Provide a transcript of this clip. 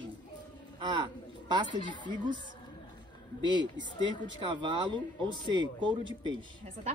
A. Pasta de figos. B. Esterco de cavalo. Ou C. Couro de peixe. Essa tá